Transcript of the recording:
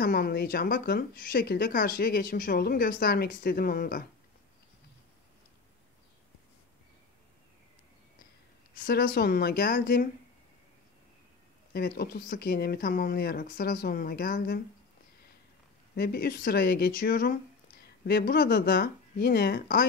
Tamamlayacağım. Bakın şu şekilde karşıya geçmiş oldum. Göstermek istedim onu da. Sıra sonuna geldim. Evet, 30 sık iğnemi tamamlayarak sıra sonuna geldim. Ve bir üst sıraya geçiyorum. Ve burada da yine aynı